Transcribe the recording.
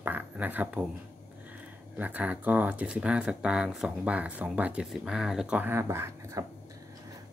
ปะนะครับผม ราคาก็ 75 สตางค์2 บาท 2 บาท 75 แล้วก็ 5 บาทนะครับ